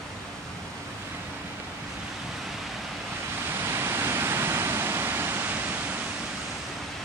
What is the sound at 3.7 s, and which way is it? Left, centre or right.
Waterfall, right.